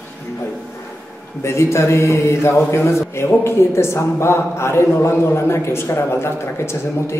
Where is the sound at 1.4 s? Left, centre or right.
Left.